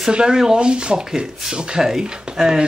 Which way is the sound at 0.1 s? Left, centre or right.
Centre.